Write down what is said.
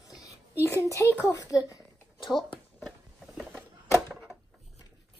You can take off the top.